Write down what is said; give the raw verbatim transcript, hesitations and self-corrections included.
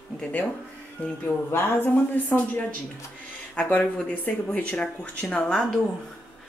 Entendeu? Limpei o vaso, é uma lição do dia a dia. Agora eu vou descer, que eu vou retirar a cortina lá do...